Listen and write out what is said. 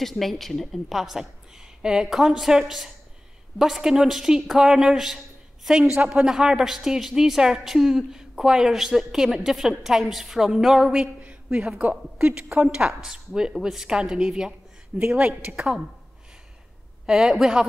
Just mention it in passing. Concerts, busking on street corners, things up on the harbour stage. These are two choirs that came at different times from Norway. We have got good contacts with Scandinavia, and they like to come. We have